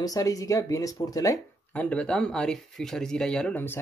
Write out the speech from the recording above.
ለምሳሌ እዚህ ጋር beIN Sport ላይ አንድ በጣም አሪፍ feature እዚህ ላይ ያለው ለምሳሌ።